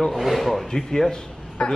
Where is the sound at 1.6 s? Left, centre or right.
Left.